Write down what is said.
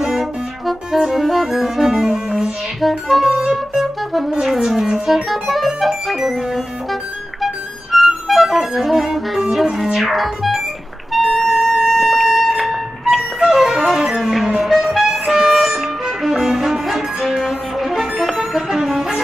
(no speech)